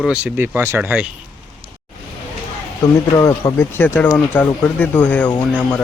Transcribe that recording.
CB પાછળ હાય. તો મિત્રો, હવે પગથિયા ચડવાનું ચાલુ કરી દીધું છે. હું ને અમારા.